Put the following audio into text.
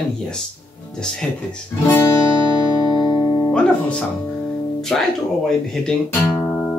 Yes, just hit this. Wonderful sound. Try to avoid hitting.